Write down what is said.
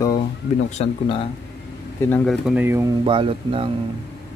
Ito, binuksan ko na. Tinanggal ko na yung balot ng